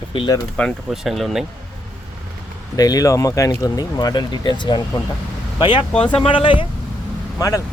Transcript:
Pillar front పొజిషన్లో ఉన్నాయి. ఢిల్లీలో అమ్మకానికి ఉంది. Model details కనుక్కుంటా. భయ్యా, कौन सा మోడల్ అయ్యా? మోడల్?